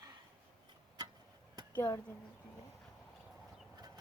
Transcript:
Gördüğünüz gibi.